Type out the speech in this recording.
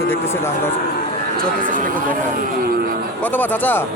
দেখতেছি দাম দর চলতেছে, সেটা একটু দেখা। কত বা চাচা?